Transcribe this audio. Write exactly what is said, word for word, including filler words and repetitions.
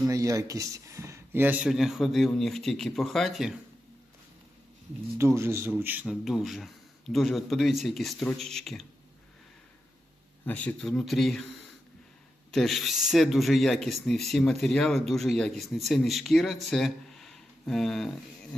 Якість. Я сьогодні ходив в них тільки по хаті. Дуже зручно, дуже. Дуже, от подивіться, які строчечки. Значить, внутрі теж все дуже якісне, всі матеріали дуже якісні. Це не шкіра, це е,